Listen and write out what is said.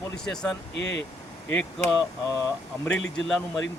Police station એ એક અમરેલી જિલ્લાનું marine.